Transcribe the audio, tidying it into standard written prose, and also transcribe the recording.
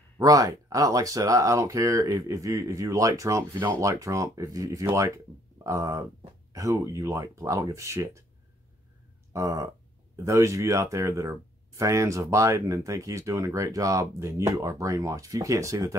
Right. I don't, like I said, I don't care if you like Trump, if you don't like Trump, if you like who you like, I don't give a shit. Those of you out there that are fans of Biden and think he's doing a great job, then you are brainwashed. If you can't see that